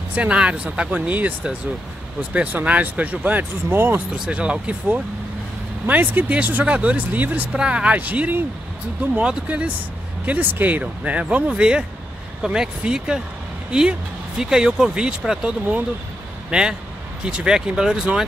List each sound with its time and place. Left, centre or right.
0.1 s speech: centre
4.1 s speech: centre
7.5 s speech: centre